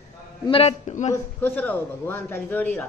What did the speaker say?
मेरा खुश रहो, भगवान थारी जोड़ी रख।